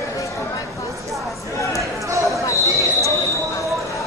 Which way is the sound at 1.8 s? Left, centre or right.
Right.